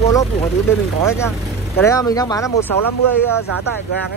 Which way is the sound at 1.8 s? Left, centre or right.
Centre.